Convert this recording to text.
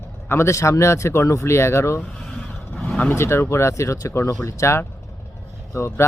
আমাদের সামনে আছে কর্ণফুলী 11, আমি যেটার উপরে আছি এটা হচ্ছে কর্ণফুলী 4। তো।